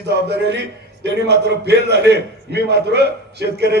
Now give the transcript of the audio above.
जबाबदारी आली, त्यांनी मात्र फेल झाले. मी मात्र शेतकऱ्या.